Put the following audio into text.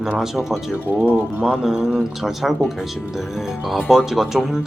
하셔가지고 엄마는 잘 살고 계신데 아버지가 좀